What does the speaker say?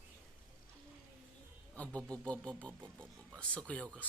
अब्बब्बब्बब्बब्बब्ब, सक्व याउ का।